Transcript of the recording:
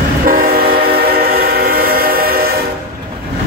(no speech)